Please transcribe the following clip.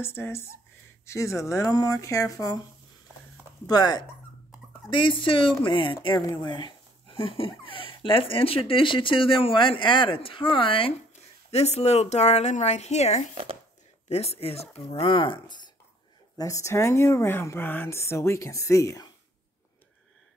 Sisters. She's a little more careful, but these two, man, everywhere. Let's introduce you to them one at a time. This little darling right here, this is Bronze. Let's turn you around, Bronze, so we can see you.